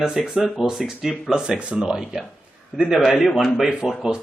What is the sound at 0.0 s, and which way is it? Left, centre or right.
Speech, centre.